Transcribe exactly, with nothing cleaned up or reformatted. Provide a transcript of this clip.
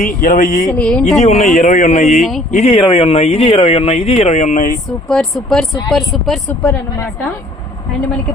ఇరవై. అసలు ఏంటన్నా? ఇది ఉన్నాయి, ఇరవై ఉన్నాయి. ఇది ఇరవై ఉన్నాయి, ఇది ఇరవై ఉన్నాయి, ఇది ఇరవై ఉన్నాయి. Super, super, super, super, super అన్నమాట. అండ్ మనకి.